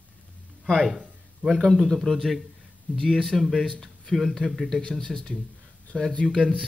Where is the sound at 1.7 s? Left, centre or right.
Centre.